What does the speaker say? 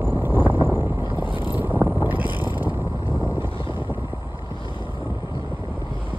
(no speech)